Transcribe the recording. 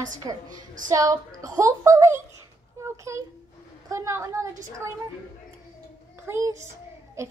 Massacre. So hopefully, okay, putting out another disclaimer. Please, if